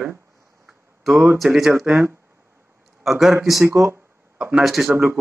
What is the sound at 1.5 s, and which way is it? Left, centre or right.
Speech, centre.